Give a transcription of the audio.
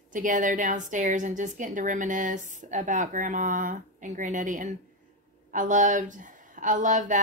together downstairs and just getting to reminisce about Grandma and Granddaddy. And I loved that.